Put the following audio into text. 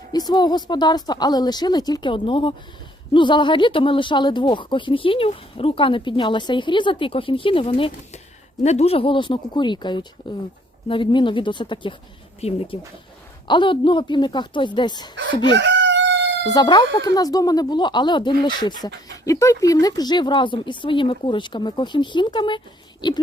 Із свого господарства, але лишили тільки одного. Ну, взагалі-то ми лишали двох кохінхінів, рука не піднялася їх різати, і кохінхіни вони не дуже голосно кукурікають, на відміну від оце таких півників. Але одного півника хтось десь собі забрав, поки нас вдома не було, але один лишився. І той півник жив разом із своїми курочками-кохінхінками і.